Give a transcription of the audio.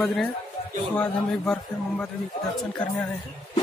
बज रहे हैं। तो आज हम एक बार फिर मुंबा देवी के दर्शन करने आए हैं।